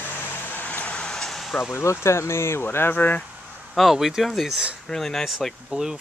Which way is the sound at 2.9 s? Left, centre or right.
Left.